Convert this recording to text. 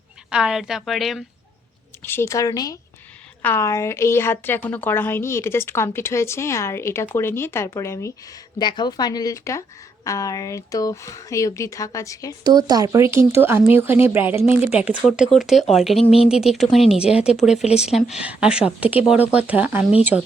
আর তারপরে সেই কারণে আর এই হাতটা এখনও করা হয়নি, এটা জাস্ট কমপ্লিট হয়েছে। আর এটা করে নিয়ে তারপরে আমি দেখাবো ফাইনালটা। আর তো এই অবধি থাক আজকে। তো তারপরে কিন্তু আমি ওখানে ব্রাইডাল মেহেন্দি প্র্যাকটিস করতে করতে অর্গ্যানিক মেহেন্দি দিয়ে একটুখানি নিজের হাতে পুড়ে ফেলেছিলাম। আর সবথেকে বড় কথা, আমি যত